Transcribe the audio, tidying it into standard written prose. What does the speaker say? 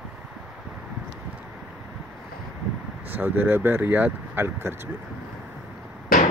Saudi Arabia, Riyadh, Al Kharj.